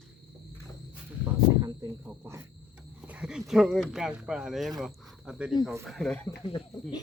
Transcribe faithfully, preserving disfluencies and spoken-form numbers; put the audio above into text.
ป่าไปหันเต็นเขาก่อน เจ้าเอิ้นกลางป่าเลยเห็นบ่เอาตัวนี้เขาก่อนเลย.